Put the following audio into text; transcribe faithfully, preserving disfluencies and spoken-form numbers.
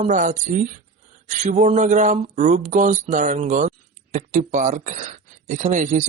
আমরা আছি সুবর্ণগ্রাম, রূপগঞ্জ, নারায়ণগঞ্জ একটি পার্ক। এখানে এসেছি।